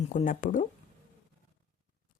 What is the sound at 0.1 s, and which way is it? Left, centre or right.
Speech, left.